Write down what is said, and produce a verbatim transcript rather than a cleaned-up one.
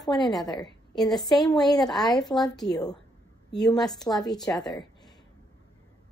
One another. In the same way that I've loved you, you must love each other.